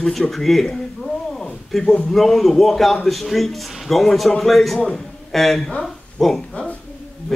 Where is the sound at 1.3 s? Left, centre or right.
Centre.